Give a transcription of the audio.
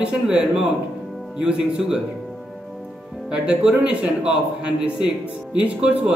Were mocked using sugar. At the coronation of Henry VI, each court was